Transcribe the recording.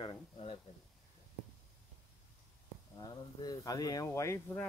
நல்லா இருக்காரு. நான் வந்து அது என் ஒய்ஃப் தான்.